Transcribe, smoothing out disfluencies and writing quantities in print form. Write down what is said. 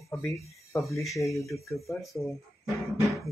अभी पब्लिश है यूट्यूब के ऊपर। सो।